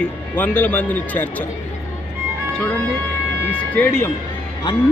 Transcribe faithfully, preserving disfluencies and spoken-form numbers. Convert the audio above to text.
వందల మందిని చేర్చారు. చూడండి, ఈ స్టేడియం అన్ని.